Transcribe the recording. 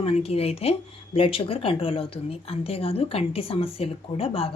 మనకి ఇదైతే blood sugar control అవుతుంది. అంతేకాదు కంటి సమస్యలకు కూడా బాగా.